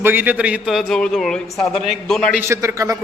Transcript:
बघितले तर इथं जवळजवळ एक साधारण एक 200-250 तर कलाकृती.